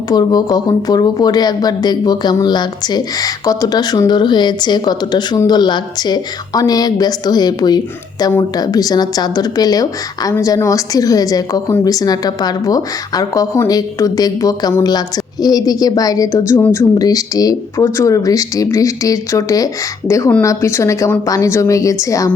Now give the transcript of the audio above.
পরবো, কখন পরবো, পরে একবার দেখবো কেমন লাগছে, কতটা সুন্দর হয়েছে, কতটা সুন্দর লাগছে। অনেক ব্যস্ত হয়ে পড়ি তেমনটা। বিছানার চাদর পেলেও আমি যেন অস্থির হয়ে যাই, কখন বিছানাটা পারবো আর কখন একটু দেখবো কেমন লাগছে। এইদিকে বাইরে তো ঝুমঝুম বৃষ্টি, প্রচুর বৃষ্টি। বৃষ্টির চোটে দেখুন না পিছনে কেমন পানি জমে গেছে।